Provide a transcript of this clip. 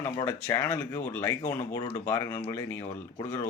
நம்மளோட சேனலுக்கு ஒரு லைக்கை ஒன்று போட்டுவிட்டு பாருங்கள் நண்பர்களே. நீங்கள் கொடுக்குற